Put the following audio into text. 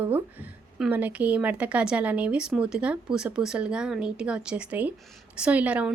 మనకి మడత కాజాలు అనేవి స్మూత్గా పూస పూసలుగా నీట్గా వచ్చేస్తాయి. సో ఇలా రౌండ్.